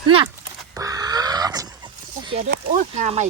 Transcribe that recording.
น่ะ โอ้ เสียเด้อ โอ้ย งาใหม่